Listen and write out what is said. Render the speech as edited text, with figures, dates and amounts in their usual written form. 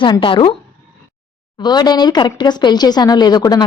అంటారు. వర్డ్ అనేది కరెక్ట్గా స్పెల్ చేశానో లేదో కూడా నాకు.